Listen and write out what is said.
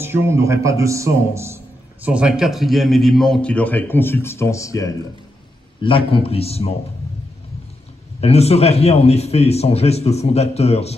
N'aurait pas de sens sans un quatrième élément qui leur est consubstantiel, l'accomplissement. Elle ne serait rien en effet sans geste fondateur,